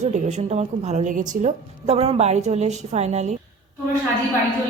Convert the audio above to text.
ডেকোরেশনটা আমার খুব ভালো লেগেছিলো। তারপর আমার বাড়ি চলে এসেছি ফাইনালি। তোমরা সাজিয়ে বাড়ি চলে।